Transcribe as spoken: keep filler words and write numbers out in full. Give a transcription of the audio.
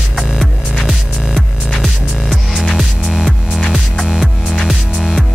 (no speech)